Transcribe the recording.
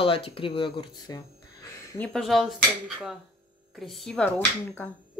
Салате кривые огурцы. Мне, пожалуйста, Лика, красиво, ровненько.